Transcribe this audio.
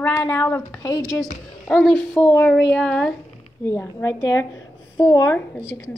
Ran out of pages. Only four, yeah, right there. Four, as you can